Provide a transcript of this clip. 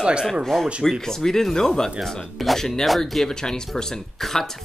Like something wrong with you people. We didn't know about this one. You should never give a Chinese person cut.